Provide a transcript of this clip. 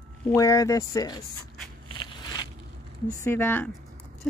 Where this is. You see that?